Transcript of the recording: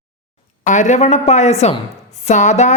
അരവണ പായസം.